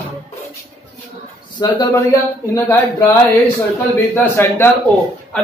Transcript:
Circle बन गया। इन्होंने कहा है draw a circle with the centre O।